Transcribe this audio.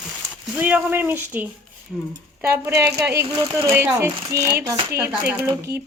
দুই রকমের মিষ্টি। তারপরে এগুলো তো রয়েছে চিপস টিপস, এগুলো কি।